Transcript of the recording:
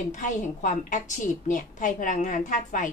เป็นไพ่แห่งความ active เนี่ยไพ่พลังงานธาตุไฟ